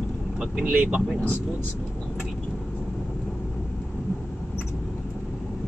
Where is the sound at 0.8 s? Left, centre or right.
Right.